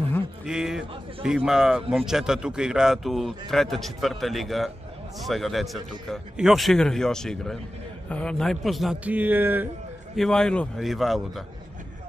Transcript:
И има момчета тук играят от трета, четвърта лига, сега деца тук. Još igraju. Još igraju. Najpoznatiji je Ivajlo. Ivajlo, da.